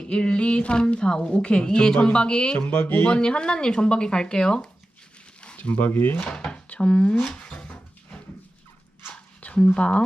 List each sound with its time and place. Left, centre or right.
0.1 s a woman's voice: left
2.6 s speech: left
3.1 s a woman's voice: left
5.6 s speech: left
6.2 s speech: left
7.2 s a sound: centre
9.7 s a woman's voice: left